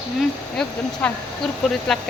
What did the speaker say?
एकदम छान कुरकुरीत लागते.